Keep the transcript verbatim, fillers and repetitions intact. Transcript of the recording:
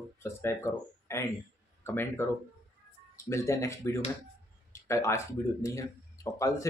Subscribe करो and comment करो। मिलते हैं नेक्स्ट वीडियो में। कल आज की वीडियो इतनी है और कल से।